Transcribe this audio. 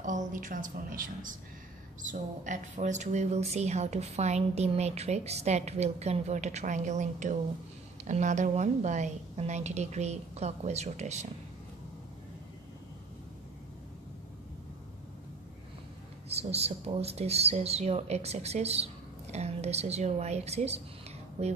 All the transformations. So at first we will see how to find the matrix that will convert a triangle into another one by a 90-degree clockwise rotation. So suppose this is your x-axis and this is your y-axis. We